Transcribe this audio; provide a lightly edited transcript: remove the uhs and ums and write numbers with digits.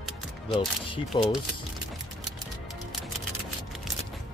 Little cheapos.